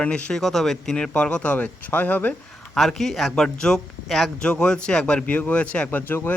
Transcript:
নিশ্চয়ই কত হবে? 3-এর পাওয়ার কত হবে? 6 হবে। আর কি একবার যোগ, এক যোগ হয়েছে, একবার বিয়োগ হয়েছে, একবার যোগ হয়েছে।